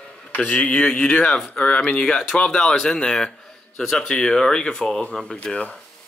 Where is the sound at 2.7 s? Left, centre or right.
Centre.